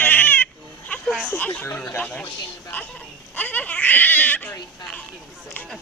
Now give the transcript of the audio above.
Sure we were down there. 14 about 35 minutes.